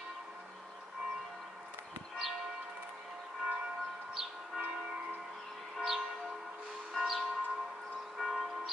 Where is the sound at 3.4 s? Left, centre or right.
Right.